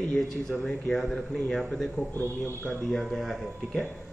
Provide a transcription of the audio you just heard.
ये चीज़ हमें एक याद रखनी है। यहाँ पे देखो क्रोमियम का दिया गया है, ठीक है।